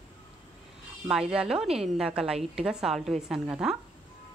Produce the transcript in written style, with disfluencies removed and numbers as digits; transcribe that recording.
మైదాలో నేను ఇందాక లైట్గా సాల్ట్ వేసాను కదా.